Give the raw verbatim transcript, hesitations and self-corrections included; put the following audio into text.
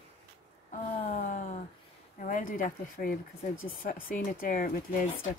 Ah, now I'll do that bit for you because I've just seen it there with Liz that.